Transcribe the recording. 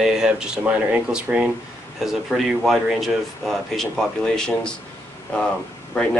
May have just a minor ankle sprain, has a pretty wide range of patient populations. Right now,